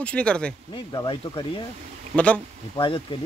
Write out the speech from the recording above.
कुछ नहीं करते? नहीं, दवाई तो करी है, मतलब हिफाजत के लिए।